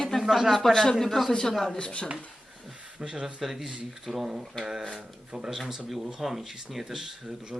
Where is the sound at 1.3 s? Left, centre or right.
Centre.